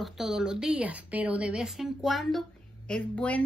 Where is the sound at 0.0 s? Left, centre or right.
Centre.